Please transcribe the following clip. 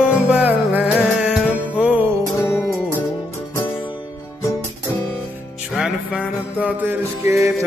By lamppost, trying to find a thought that escaped.